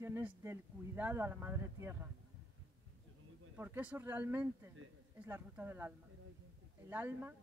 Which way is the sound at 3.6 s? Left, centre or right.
Centre.